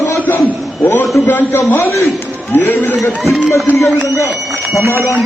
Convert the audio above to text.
మాత్రం vote bank మారి ఏ విధంగా దిమ్మ తిరిగే విధంగా సమాధానం.